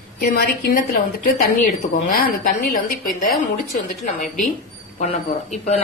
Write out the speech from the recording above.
இது மாதிரி கிண்ணத்துல வந்துட்டு தண்ணி எடுத்துக்கோங்க. அந்த தண்ணியில வந்து இப்ப இந்த முடிச்சு வந்துட்டு நம்ம எப்படி பண்ண போறோம். இப்ப.